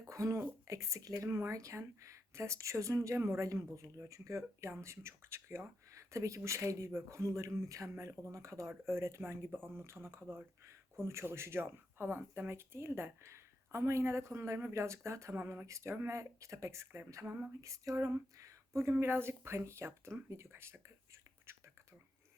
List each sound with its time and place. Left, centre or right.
0.0 s speech: right
21.5 s whispering: right